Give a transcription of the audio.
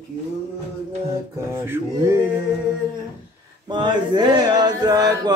Na cachoeira, mas é as águas.